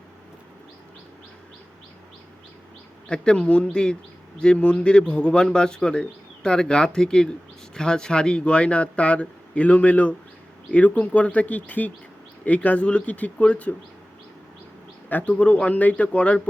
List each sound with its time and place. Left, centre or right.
3.1 s speech: centre
15.1 s speech: left